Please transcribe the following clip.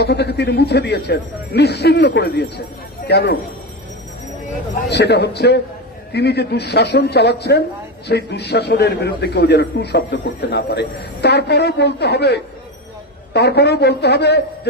কথাটাকে তিনি মুছে দিয়েছেন, নিশ্চিহ্ন করে দিয়েছেন। কেন? সেটা হচ্ছে তিনি যে দুঃশাসন চালাচ্ছেন, সেই দুঃশাসনের বিরুদ্ধে কেউ যেন টু শব্দ করতে না পারে। তারপরেও বলতে হবে যে।